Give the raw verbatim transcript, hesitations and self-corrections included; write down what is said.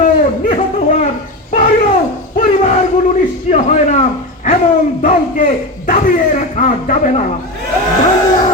নিহত হওয়ার পরেও পরিবারগুলো নিষ্ক্রিয় হয় না, এমন দলকে দাবিয়ে রাখা যাবে না। বাংলা।